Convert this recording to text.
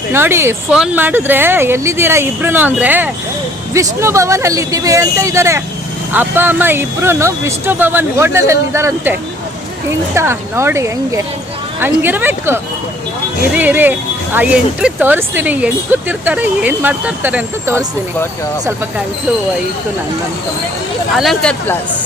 ನೋಡಿ, ಫೋನ್ ಮಾಡಿದ್ರೆ ಎಲ್ಲಿದ್ದೀರಾ ಇಬ್ರು ಅಂದ್ರೆ ವಿಷ್ಣು ಭವನ್ ಅಲ್ಲಿ ಇದ್ದೀವಿ ಅಂತ ಇದ್ದಾರೆ. ಅಪ್ಪ ಅಮ್ಮ ಇಬ್ರು ವಿಷ್ಣು ಭವನ್ ಹೋಟೆಲ್ ಅಲ್ಲಿ ಇದಾರಂತೆ. ಇಂತ ನೋಡಿ ಹೆಂಗೆ ಹಂಗಿರ್ಬೇಕು. ಇರಿ ಇರಿ, ಆ ಎಂಟ್ರಿ ತೋರಿಸ್ತೀನಿ, ಹೆಂಗ್ ಕೂತಿರ್ತಾರೆ, ಏನ್ ಮಾಡ್ತಾ ಇರ್ತಾರೆ ಅಂತ ತೋರಿಸ್ತೀನಿ. ಸ್ವಲ್ಪ ಗಂಟ್ಲು ಆಯಿತು ನನ್ನಂತ. ಅಲಂಕಾರ್ ಪ್ಲಾಸ್.